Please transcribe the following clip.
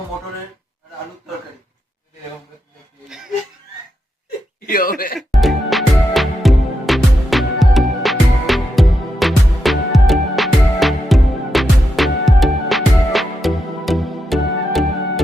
মটরের আর আলুর তরকারি। কি হবে?